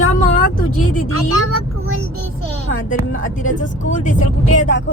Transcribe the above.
मग तुझी दीदी. हा, तर अतिराचं स्कूल दिसेल. कुठे आहे दाखव.